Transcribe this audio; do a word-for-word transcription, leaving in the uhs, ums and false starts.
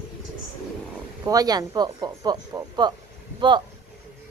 Po ka dyan. Po, po, po, po, po, po.